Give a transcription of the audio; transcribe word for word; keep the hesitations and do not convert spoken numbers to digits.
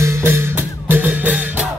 (no speech)